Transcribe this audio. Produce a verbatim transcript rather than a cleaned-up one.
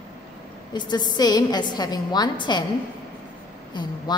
It's the same as having one ten and one.